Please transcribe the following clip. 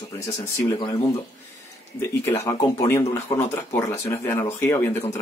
Experiencia sensible con el mundo, y que las va componiendo unas con otras por relaciones de analogía o bien de